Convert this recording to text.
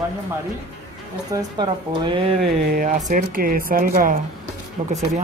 Baño María. Esto es para poder hacer que salga lo que serían.